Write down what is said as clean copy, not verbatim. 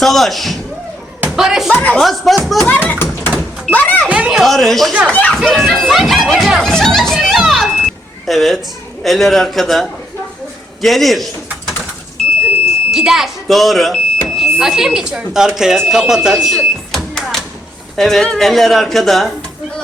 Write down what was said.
Savaş. Barış. Bas bas bas. Barış. Demiyor. Barış. Hocam. Hocam. Çalışmıyor. Evet. Eller arkada. Gelir. Gider. Doğru. Arkaya mı geçiyorum? Arkaya kapat aç. Evet, eller arkada.